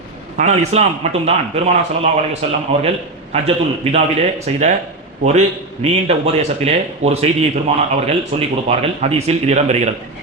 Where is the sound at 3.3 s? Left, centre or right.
Right.